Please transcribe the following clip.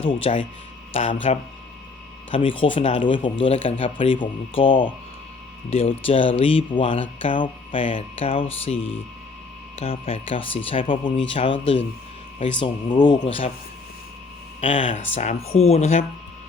ถูกใจตามครับ ถ้ามีโฆษณาดูให้ผมด้วยแล้วกันครับ พอดีผมก็ เดี๋ยวจะรีบวางนะ9894 9894 ใช่เพราะพรุ่งนี้เช้าต้องตื่นไปส่งลูกนะครับ สามคู่นะครับ